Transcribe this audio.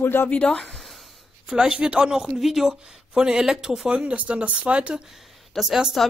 Wohl da wieder. Vielleicht wird auch noch ein Video von der Elektro folgen, das ist dann das zweite. Das erste habe